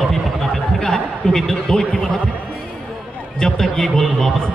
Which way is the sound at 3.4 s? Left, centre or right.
Centre.